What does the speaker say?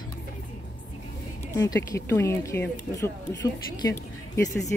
Вот такие тоненькие зубчики. Если здесь.